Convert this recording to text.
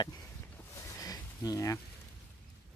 เนี่ย